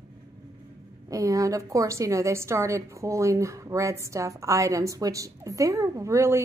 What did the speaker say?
And of course, you know, they started pulling Redstuff items, which they're really